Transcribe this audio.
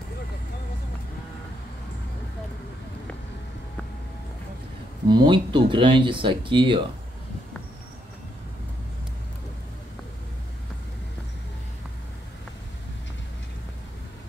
Muito grande isso aqui, ó.